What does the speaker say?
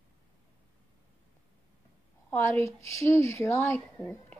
Are 5 like-uri.